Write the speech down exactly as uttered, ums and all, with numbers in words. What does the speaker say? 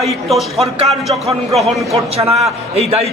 দায়িত্ব সরকার যখন গ্রহণ করছে না, এই দায়িত্ব।